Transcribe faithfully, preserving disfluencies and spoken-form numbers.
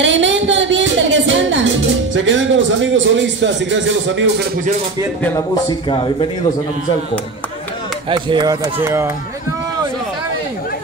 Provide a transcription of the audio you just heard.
Tremendo ambiente el que se anda. Se quedan con los amigos solistas y gracias a los amigos que le pusieron ambiente a la música. Bienvenidos a Nahuizalco. Está chido, está chido.